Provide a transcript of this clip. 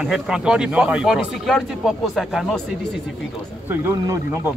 Head count of the number you For the security purpose, I cannot say this is the figures. So you don't know the number of